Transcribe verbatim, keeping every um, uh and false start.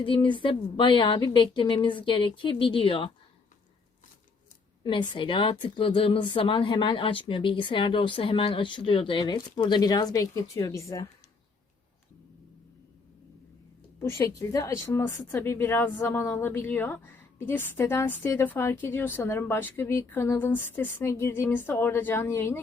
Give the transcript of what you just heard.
İstediğimizde bayağı bir beklememiz gerekebiliyor. Mesela tıkladığımız zaman hemen açmıyor. Bilgisayarda olsa hemen açılıyordu, evet. Burada biraz bekletiyor bizi. Bu şekilde açılması tabii biraz zaman alabiliyor. Bir de siteden siteye de fark ediyor sanırım. Başka bir kanalın sitesine girdiğimizde orada canlı yayını